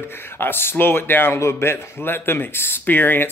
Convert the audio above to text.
I slow it down a little bit, let them experience.